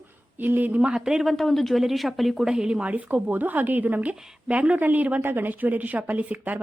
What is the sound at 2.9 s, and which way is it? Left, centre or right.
Speech, right.